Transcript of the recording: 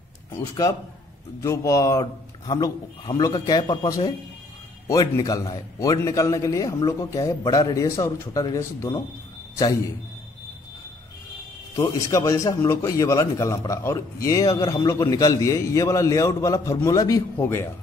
उसका जो हम लोग का क्या पर्पस है, वेट निकालना है। वेट निकालने के लिए हम लोग को क्या है, बड़ा रेडियस और छोटा रेडियस दोनों चाहिए। तो इसका वजह से हम लोग को ये वाला निकालना पड़ा। और ये अगर हम लोग को निकाल दिए, ये वाला लेआउट वाला फार्मूला भी हो गया।